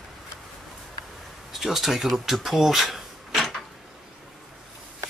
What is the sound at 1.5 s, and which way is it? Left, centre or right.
Speech, centre.